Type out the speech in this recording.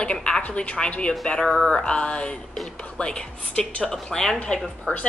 Like I'm actively trying to be a better, like stick to a plan type of person.